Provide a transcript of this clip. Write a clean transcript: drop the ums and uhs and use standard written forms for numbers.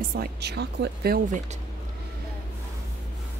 It's like chocolate velvet.